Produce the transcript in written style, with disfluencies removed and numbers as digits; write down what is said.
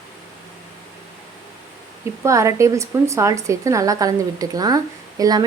இப்போ அரை table spoon salt சேர்த்து நல்லா கலந்து விட்டுக்கலாம். எல்லாமே.